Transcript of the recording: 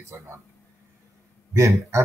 Bien.